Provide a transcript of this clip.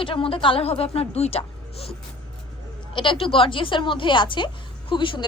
এটার মধ্যে কালার হবে আপনার দুইটা। এটা একটু গর্জিয়াসের মধ্যে আছে, খুবই সুন্দর।